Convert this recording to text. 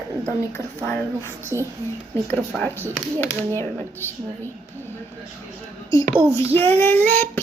Do mikrofalówki, mikrofalki, Jezu, nie wiem, jak to się mówi. I o wiele lepiej.